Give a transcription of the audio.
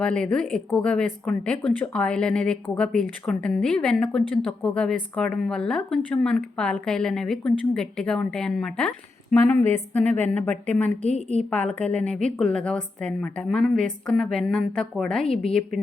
పర్వాలేదు, ఎక్కువగా వేసుకుంటే కొంచెం ఆయిల్ అనేది ఎక్కువగా పీల్చుకుంటుంది. వెన్న కొంచెం తక్కువగా వేసుకోవడం వల్ల కొంచెం మనకి పాలకాయలు అనేవి కొంచెం గట్టిగా ఉంటాయి అన్నమాట. మనం వేసుకునే వెన్న బట్టి మనకి ఈ పాలకాయలు అనేవి గుల్లగా వస్తాయన్నమాట. మనం వేసుకున్న వెన్నంతా కూడా ఈ బియ్య పిండి.